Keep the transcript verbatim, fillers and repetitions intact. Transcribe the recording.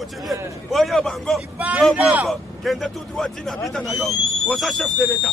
Oyo bango yo moko kende tout droit tina bita na yo, oza chef de l'État.